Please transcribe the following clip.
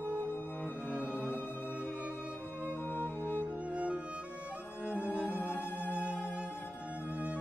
(no speech)